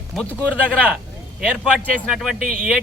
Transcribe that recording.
ముత్తుకూరు దగ్గర ఏర్పాటు చేసినటువంటి.